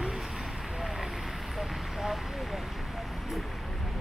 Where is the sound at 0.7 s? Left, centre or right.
Centre.